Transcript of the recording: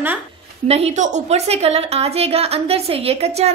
नहीं तो ऊपर से कलर आ जाएगा, अंदर से ये कच्चा।